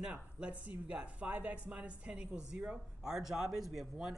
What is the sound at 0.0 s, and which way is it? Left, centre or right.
A man's voice, centre.